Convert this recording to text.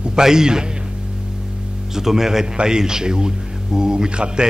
הוא פעיל. זאת אומרת פעיל שהוא מתחתן.